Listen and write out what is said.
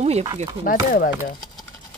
너무 예쁘게 크고. 맞아요, 맞아요.